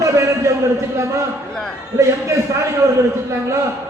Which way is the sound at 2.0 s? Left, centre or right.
Right.